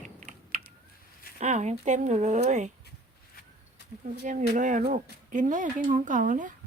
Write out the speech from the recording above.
อ้าวยังเต็มอยู่เลย ยังเต็มอยู่เลยอ่ะลูก กินเลยกินของเก่าเนี่ย